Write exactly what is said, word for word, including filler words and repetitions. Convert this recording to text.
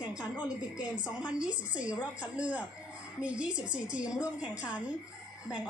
แข่งขันโอลิมปิกเกม สองพันยี่สิบสี่ รอบคัดเลือก มี ยี่สิบสี่ ทีมร่วมแข่งขัน แบ่ง